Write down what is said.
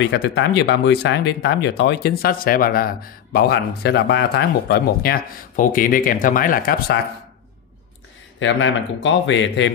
Việc là từ 8 giờ 30 sáng đến 8 giờ tối, chính sách sẽ là bảo hành sẽ là 3 tháng một đổi một nha. Phụ kiện đi kèm theo máy là cáp sạc. Thì hôm nay mình cũng có về thêm.